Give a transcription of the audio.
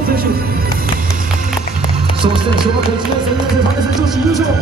選手、そして小学校1年生、2年生、3年生女子優勝。